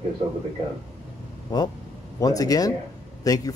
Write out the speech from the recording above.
This over the gun. Well, once again, thank you.